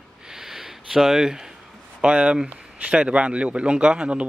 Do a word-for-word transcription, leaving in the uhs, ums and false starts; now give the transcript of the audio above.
So I um, stayed around a little bit longer, and on the